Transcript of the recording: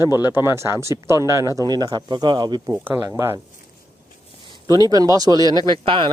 ให้หมดเลยประมาณ 30 ต้นได้นะตรงนี้นะครับ แล้วก็เอาไปปลูกข้างหลังบ้าน ตัวนี้เป็น Boswellia neglecta น